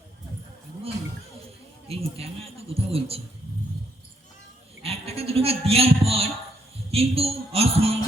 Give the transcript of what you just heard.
কাকুবাবু, এই কেন এত কথা বলছি? 1 টাকা 2 টাকা দেওয়ার পর কিন্তু অসম্ভব।